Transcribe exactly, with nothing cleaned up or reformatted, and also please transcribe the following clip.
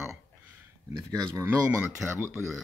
And if you guys wanna know, I'm on a tablet. Look at this.